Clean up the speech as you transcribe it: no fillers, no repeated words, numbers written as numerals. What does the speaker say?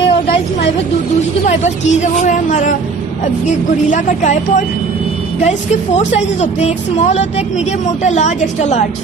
और गाइस हमारे पास दूसरी जो हमारे पास चीज़ है वो है हमारा ये गोरिल्ला का ट्राइपॉड। गाइस इसके 4 साइजेस होते हैं, एक स्मॉल होता है, एक मीडियम होता है, large, extra large.